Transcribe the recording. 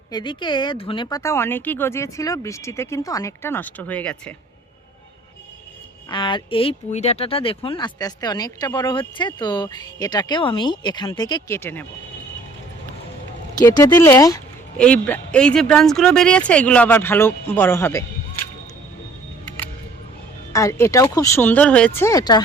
এদিকে ধনেপাতা অনেকই গজিয়েছিল, বৃষ্টিতে কিন্তু অনেকটা নষ্ট হয়ে গেছে। আর এই পুঁই ডাঁটাটা দেখুন আস্তে আস্তে অনেকটা বড় হচ্ছে, তো এটাকেও আমি এখান থেকে কেটে নেব। কেটে দিলে এই যে ব্রাঞ্চগুলো বেরিয়েছে এগুলো আবার ভালো বড় হবে। আর এটাও খুব সুন্দর হয়েছে, এটা।